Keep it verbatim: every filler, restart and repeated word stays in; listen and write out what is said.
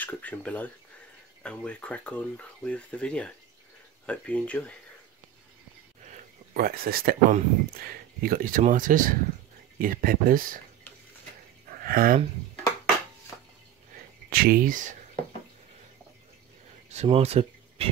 Description below, and we'll crack on with the video. Hope you enjoy. Right, so step one, you got your tomatoes, your peppers, ham, cheese, tomato.